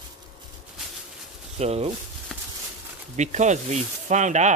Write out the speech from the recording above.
So, because we found out